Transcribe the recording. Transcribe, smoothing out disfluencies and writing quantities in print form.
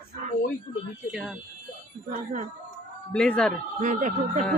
Blazer. হ্যাঁ, দেখো দেখো।